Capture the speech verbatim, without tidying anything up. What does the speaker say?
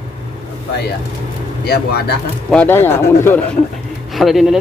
Apa ya? Ya wadah lah. Wadahnya mundur. Kalau di Indonesia.